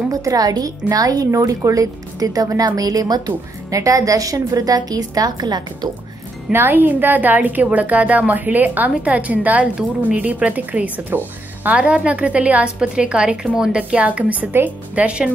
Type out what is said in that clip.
9ರ ಅಡಿ ನಾಯಿ ನೋಡಿಕೊಳ್ಳುತ್ತಿದ್ದವನ ಮೇಲೆ ಮತ್ತು ನಟ ದರ್ಶನ್ ವಿರುದ್ಧ ಕೇಸ್ ದಾಖಲಾಗಿತ್ತು. ನಾಯಿಯಿಂದ ದಾಳಿಗೆ ಒಳಗಾದ ಮಹಿಳೆ ಅಮಿತಾ ಜಿಂದಾಲ್ ದೂರು ನೀಡಿ ಪ್ರತಿಕ್ರಿಯಿಸಿದರು. ಆರ್ಆರ್ ನಗರದಲ್ಲಿ ಆಸ್ಪತ್ರೆ ಕಾರ್ಯಕ್ರಮವೊಂದಕ್ಕೆ ಆಗಮಿಸಿದ್ದೆ. ದರ್ಶನ್.